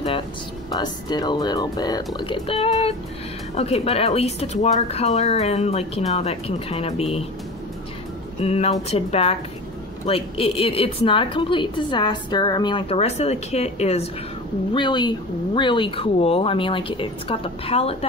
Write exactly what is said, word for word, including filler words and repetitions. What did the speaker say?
That's busted a little bit. Look at that. Okay, but at least it's watercolor and like, you know, that can kind of be melted back. Like, it, it, it's not a complete disaster. I mean, like, the rest of the kit is really, really cool. I mean, like, it's got the palette that